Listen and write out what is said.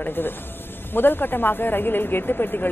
முதல் கட்டமாக ரயிலில் 8 பெட்டிகள்.